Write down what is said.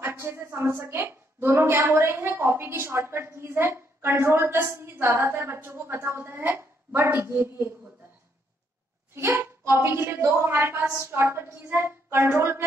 अच्छे से समझ सके। दोनों क्या हो रहे हैं, कॉपी की शॉर्टकट कीज है। Control+C ज्यादातर बच्चों को पता होता है, बट ये भी एक होता है, ठीक है। कॉपी के लिए दो हमारे पास शॉर्टकट कीज है, कंट्रोल।